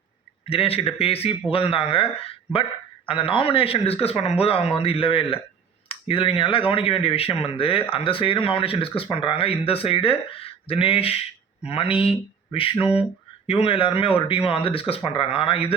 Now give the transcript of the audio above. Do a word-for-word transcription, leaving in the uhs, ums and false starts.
தினேஷ் கிட்ட பேசி புகழ்ந்தாங்க. பட் அந்த நாமினேஷன் டிஸ்கஸ் பண்ணும்போது அவங்க வந்து இல்லவே இல்லை. இதில் நீங்கள் நல்லா கவனிக்க வேண்டிய விஷயம் வந்து, அந்த சைடும் நாமினேஷன் டிஸ்கஸ் பண்ணுறாங்க, இந்த சைடு தினேஷ், மணி, விஷ்ணு இவங்க எல்லாருமே ஒரு டீமை வந்து டிஸ்கஸ் பண்ணுறாங்க. ஆனால் இது.